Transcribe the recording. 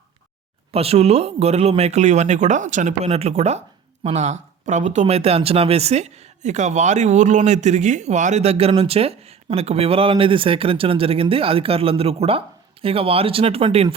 పశువులు, గొర్రెలు, మేకలు ఇవన్నీ కూడా చనిపోయినట్లు కూడా మన ప్రభుత్వం అయితే అంచనా వేసి ఇక వారి ఊర్లోనే తిరిగి వారి దగ్గర నుంచే మనకు వివరాలు అనేది సేకరించడం జరిగింది అధికారులందరూ కూడా. ఇక వారిచ్చినటువంటి.